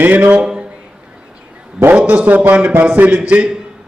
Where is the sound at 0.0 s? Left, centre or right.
Right.